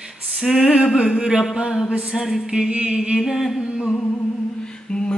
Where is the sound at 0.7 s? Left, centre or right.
Centre.